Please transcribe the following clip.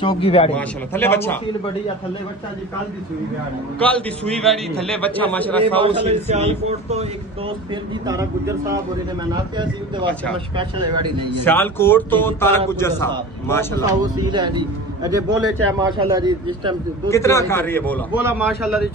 चौकी वैड़ी। माशाल्लाह, थल्ले बच्चा। सील बड़ी है, थल्ले बच्चा जी, कल दी सूई वैड़ी। कल दी सूई वैड़ी, थल्ले बच्चा माशाल्लाह साउ सील। सियालकोट तो एक दोस्त फिर जी तारा गुज्जर साहब और इन्हें मैं नाकिया सी, उनके वास्ते मैं स्पेशल वैड़ी नहीं है। सियालकोट तो तारा गुज्जर साहब माशाल्लाह। साउ सील है जी, अजे बोले चाहे माशाल्लाह जी, जिस टाइम कितना कर रही है बोला? बोला माशाल्लाह जी।